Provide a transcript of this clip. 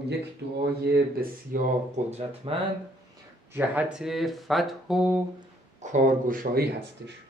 یک دعای بسیار قدرتمند جهت فتح و کارگشایی هستش.